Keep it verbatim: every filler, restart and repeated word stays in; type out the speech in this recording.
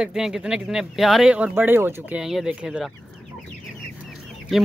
सकते हैं कितने कितने प्यारे और बड़े हो चुके हैं। ये देखें ज़रा। ये।